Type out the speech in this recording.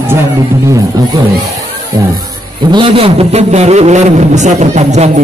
Terpanjang di dunia. Oke. Ya. Inilah dia bentuk dari ular berbisa terpanjang di